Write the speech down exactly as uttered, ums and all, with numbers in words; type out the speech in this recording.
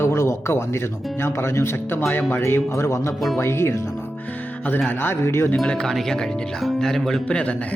ഒക്കെ വന്നിരുന്നു. ഞാൻ പറഞ്ഞു, ശക്തമായ മഴയും അവർ വന്നപ്പോൾ വൈകിയിരുന്നു. അതിനാൽ ആ വീഡിയോ നിങ്ങളെ കാണിക്കാൻ കഴിഞ്ഞില്ല. നേരം വെളുപ്പിനെ തന്നെ.